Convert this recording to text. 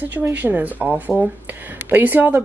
Situation is awful. But you see all the